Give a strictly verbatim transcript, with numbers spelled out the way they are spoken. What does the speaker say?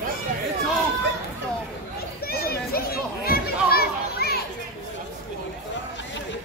It's over.